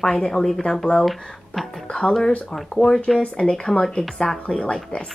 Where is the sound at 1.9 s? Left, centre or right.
Left.